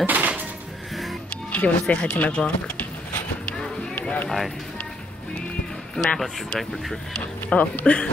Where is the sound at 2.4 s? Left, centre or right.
Left.